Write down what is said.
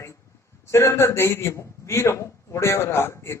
சிறந்த தைரியமும் வீரமும் உடையவராக.